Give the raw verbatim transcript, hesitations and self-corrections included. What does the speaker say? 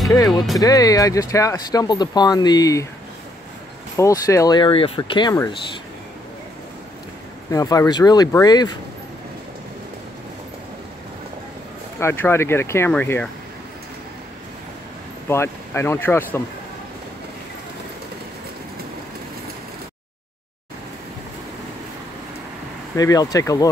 Okay, well today I just ha stumbled upon the wholesale area for cameras. Now if I was really brave, I'd try to get a camera here, but I don't trust them. Maybe I'll take a look.